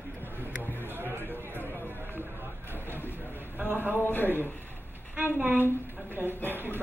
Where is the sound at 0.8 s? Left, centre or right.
Right.